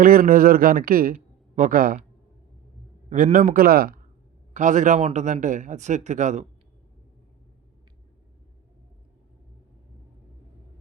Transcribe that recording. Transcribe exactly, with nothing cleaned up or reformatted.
మంగళగిరి నియోజకవర్గానికి ఒక వెన్నెముకల కాజ గ్రామం ఉంటుందంటే అతిశయోక్తి కాదు.